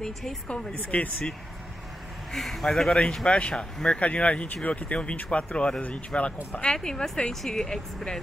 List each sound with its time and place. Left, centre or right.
0.0 s speech: centre
0.7 s speech: left
2.3 s speech: centre
3.3 s speech: left
6.7 s speech: centre